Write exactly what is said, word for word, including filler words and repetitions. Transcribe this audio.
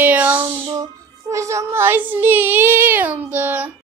Coisa mais linda.